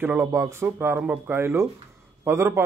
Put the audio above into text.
కిలోల బాక్సు ప్రారంభ కాయలు 10 రూపాయలు.